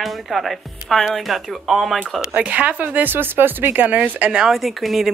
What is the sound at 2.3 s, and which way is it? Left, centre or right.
Speech, right.